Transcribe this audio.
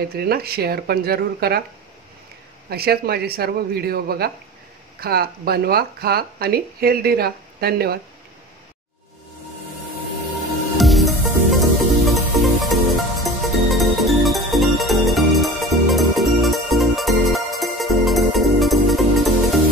मैत्रिणींना शेअर पण जरूर करा. अशाच माझे सर्व व्हिडिओ बघा, खा, बनवा, खा आणि हेल्दी राहा. धन्यवाद.